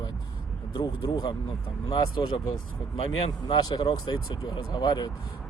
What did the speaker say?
Друг другом. Ну, там, у нас тоже был момент, наш игрок стоит с судьей, разговаривает.